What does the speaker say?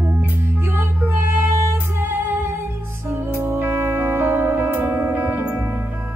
Your presence, Lord.